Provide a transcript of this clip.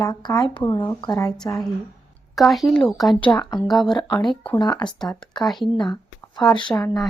काय पूर्ण करायचं आहे. काही लोकांच्या अंगावर अनेक खुणा असतात, काहींना फारशा नाही.